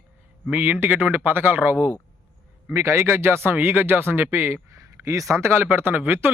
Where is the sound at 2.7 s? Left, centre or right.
Right.